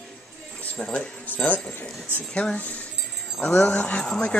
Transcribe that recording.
Smell it. Smell it. Okay, let's see. Come on. A little help my girl.